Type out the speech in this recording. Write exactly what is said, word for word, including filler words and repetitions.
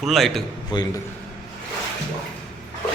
ഫുള്ളായിട്ട് പോയിട്ടുണ്ട്.